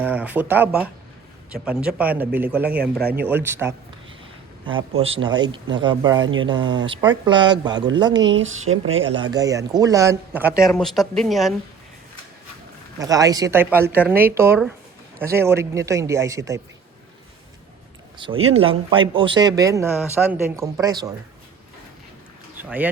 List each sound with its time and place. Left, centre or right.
0.0 s speech: centre
8.3 s speech: right
9.1 s speech: centre
13.0 s speech: centre
18.2 s speech: centre
22.5 s speech: centre